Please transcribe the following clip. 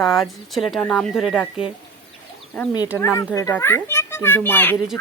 কাজ, ছেলেটার নাম ধরে ডাকে, মেয়েটার নাম ধরে ডাকে, কিন্তু মায়েদের এই যে।